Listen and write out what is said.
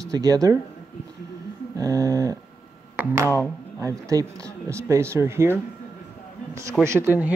Together. Now I've taped a spacer here, squish it in here.